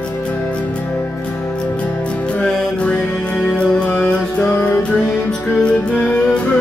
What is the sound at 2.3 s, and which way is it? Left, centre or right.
Music, centre.